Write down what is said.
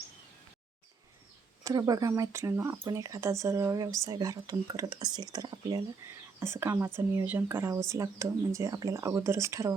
तर बघा मैत्रिणींनो, आपण एखादा जर व्यवसाय घरातून करत असेल तर आपल्याला असं कामाचं नियोजन करावंच लागतं. म्हणजे आपल्याला अगोदरच ठरवावं.